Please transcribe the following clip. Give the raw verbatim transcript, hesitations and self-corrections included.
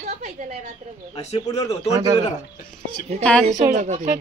झोपायचं नाही रात्रभर. आणि शेपूट धरतो, तोंड तिकडे करा. हा, सोड.